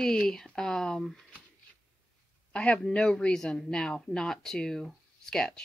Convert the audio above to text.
I have no reason now not to sketch.